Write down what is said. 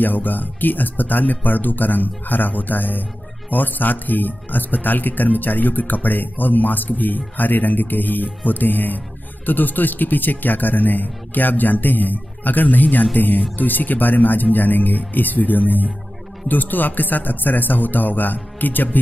होगा कि अस्पताल में पर्दों का रंग हरा होता है और साथ ही अस्पताल के कर्मचारियों के कपड़े और मास्क भी हरे रंग के ही होते हैं। तो दोस्तों, इसके पीछे क्या कारण है, क्या आप जानते हैं? अगर नहीं जानते हैं तो इसी के बारे में आज हम जानेंगे इस वीडियो में। दोस्तों, आपके साथ अक्सर ऐसा होता होगा कि जब भी